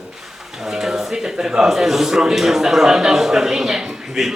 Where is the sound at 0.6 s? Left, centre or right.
Centre.